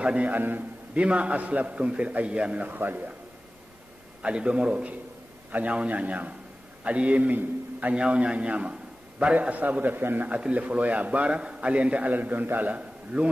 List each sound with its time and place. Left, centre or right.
0.0 s a man's voice: right
0.4 s a man's voice: right
0.9 s a man's voice: right
2.7 s a man's voice: right
4.2 s a man's voice: right
10.3 s a man's voice: right